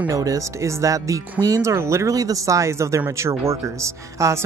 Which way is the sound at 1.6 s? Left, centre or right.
Right.